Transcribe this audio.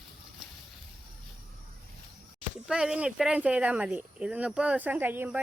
ഇപ്പോൾ ഇതിന് ഇത്രയും ചെയ്താൽ മതി. ഇത് 30 ദിവസം കഴിയുമ്പോൾ.